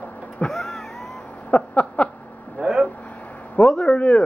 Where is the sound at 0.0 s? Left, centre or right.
Left.